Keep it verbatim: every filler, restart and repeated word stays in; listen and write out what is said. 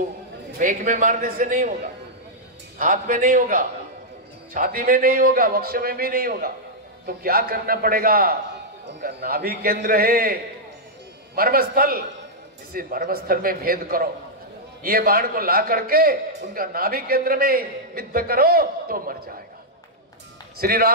पेट में मारने से नहीं होगा, हाथ में नहीं होगा, छाती में नहीं होगा, वक्ष में भी नहीं होगा। तो क्या करना पड़ेगा? उनका नाभि केंद्र है मर्मस्थल, इसे मर्मस्थल में भेद करो। ये बाण को ला करके उनका नाभि केंद्र में विद्ध करो तो मर जाएगा। श्री राम।